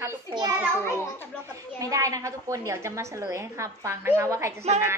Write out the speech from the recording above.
ทุกคน เกียร์เราให้สำรองกับเกียร์ ไม่ได้นะคะ ทุกคนเดี๋ยวจะมาเฉลยให้ครับฟังนะคะ ว่าใครจะชนะ